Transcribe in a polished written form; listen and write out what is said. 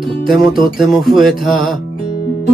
とてもとても増えた。